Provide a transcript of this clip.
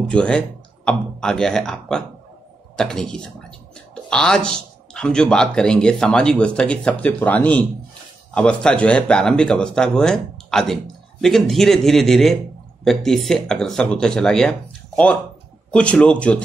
जो है अब आ गया है आपका तकनीकी समाज। तो आज हम जो बात करेंगे सामाजिक व्यवस्था की सबसे पुरानी अवस्था जो है, प्रारंभिक अवस्था, वो है आदिम। लेकिन धीरे धीरे धीरे व्यक्ति इससे अग्रसर होता चला गया और कुछ लोग जो